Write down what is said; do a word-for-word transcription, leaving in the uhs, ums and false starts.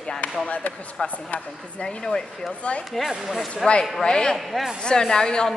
Again, don't let the crisscrossing happen, because now you know what it feels like when Yeah, it's right, right? Yeah, yeah, yeah. So now you'll